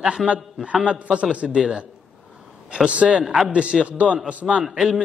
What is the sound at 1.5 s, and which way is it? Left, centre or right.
A man's voice, centre.